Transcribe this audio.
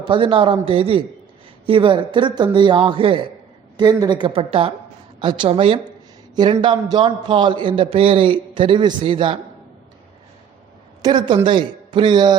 16ஆம் தேதி இவர் திருத்தந்தையாக தேர்ந்தெடுக்கப்பட்டார். அச்சமயம் இரண்டாம் ஜான் பால் என்ற பெயரை தெரிவு செய்தார். திருத்தந்தை புனித